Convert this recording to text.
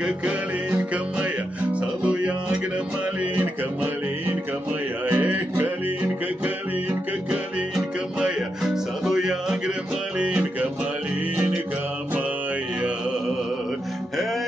Калинка моя, в саду ягода малинка, малинка моя, эх, калинка, калинка, калинка моя, в саду ягода малинка, малинка моя. Эй!